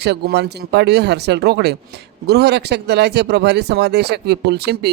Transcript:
गुमानसिंग पाडवी, हर्षल रोकडे, गृहरक्षक दलाचे प्रभारी समादेशक विपुल शिंपी.